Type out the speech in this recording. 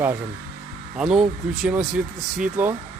Кажем. А ну, включи на світло.